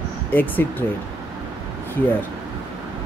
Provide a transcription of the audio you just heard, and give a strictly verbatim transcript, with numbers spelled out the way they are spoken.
Exit trade here.